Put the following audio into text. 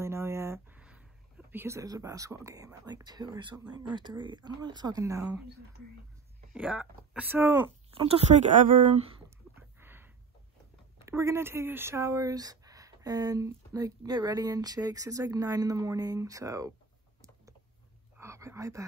Know yet because there's a basketball game at like 2 or something, or 3. I don't really fucking know. Yeah, so what the freak ever. We're gonna take showers and like get ready and shit 'cause it's like 9 in the morning, so oh, my eye bag.